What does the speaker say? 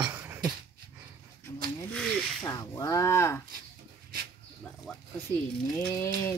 Namanya di sawah. Bawa ke sini.